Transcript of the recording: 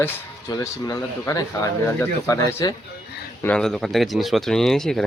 চলে এসেছি মৃণালদার দোকানে। আর মৃণালদার দোকানে এসে মৃণালদার দোকান থেকে জিনিসপত্র নিয়ে নিয়েছি। এখানে।